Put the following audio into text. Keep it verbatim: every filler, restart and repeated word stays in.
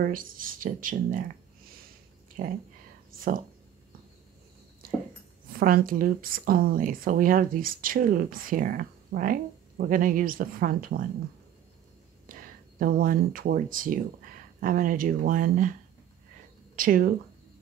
First stitch in there. Okay, so front loops only. So we have these two loops here, right? We're gonna use the front one, the one towards you. I'm gonna do one, two,